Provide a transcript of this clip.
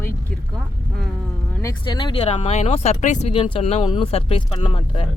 போய்க்கிருக்கோம். Next என்ன video Rama? என்னமோ surprise வீடியோன்னு சொன்னால் ஒன்றும் சர்ப்ரைஸ் பண்ண மாட்டேன்.